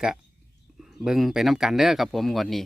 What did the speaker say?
กะเบิ่งไปนำกันเด้อครับผมงวดนี้